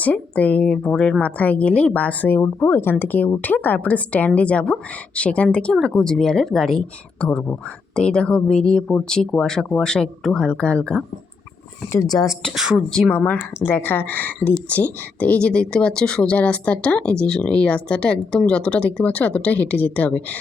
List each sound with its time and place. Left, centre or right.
0.0 s a woman's voice: left
0.7 s speech: centre
1.2 s a woman's voice: left; by 6.8 s centre
7.2 s speech: centre
12.1 s a woman's voice: left
12.5 s a woman's voice: centre
13.1 s a woman's voice: left